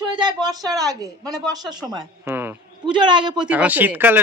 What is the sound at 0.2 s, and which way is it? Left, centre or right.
Speech, centre.